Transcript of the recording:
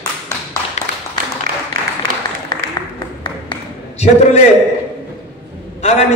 क्षेत्रले आगामी।